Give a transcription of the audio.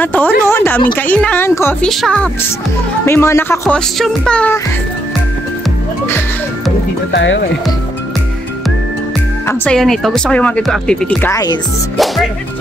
To, no? Ang daming kainan, coffee shops. May mga naka-costume pa. Dito tayo eh. Ang saya nito. Gusto ko yung mga ganito activity, guys.